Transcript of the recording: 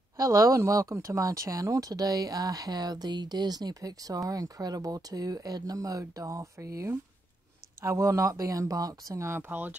Hello and welcome to my channel. Today I have the Disney Pixar Incredible 2 Edna Mode doll for you. I will not be unboxing, I apologize.